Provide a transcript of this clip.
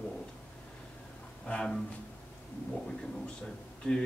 What we can also do